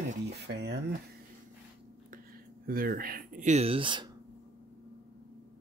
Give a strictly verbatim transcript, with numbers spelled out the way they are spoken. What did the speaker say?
Fan. There is.